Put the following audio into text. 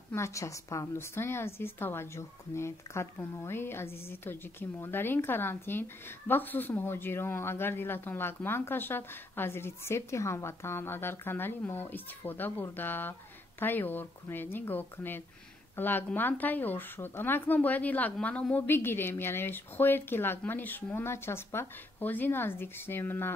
Начаспанд. Дӯстони азиз, таваҷҷӯҳ кунед, кадбонуҳои азизи тоҷики мо, дар ин карантин, бахусус муҳоҷирон, агар дилатон лагман кашад, аз рецепти ҳамватан дар канали мо истифода бурда тайёр кунед. Нигоҳ кунед, лагман тайёр шуд. Анакнун бояд ин лагманро мо бигирем. Яъне хоҳед, ки лагмани шумо начаспад, ҳозир наздик шудем.